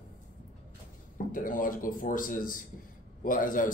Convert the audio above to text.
Technological forces, well, as I was